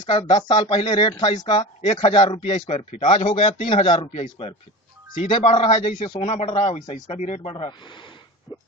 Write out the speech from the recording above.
इसका 10 साल पहले रेट था इसका 1000 रुपया स्क्वायर फीट, आज हो गया 3000 रुपया स्क्वायर फीट। सीधे बढ़ रहा है, जैसे सोना बढ़ रहा है वैसे इसका भी रेट बढ़ रहा है।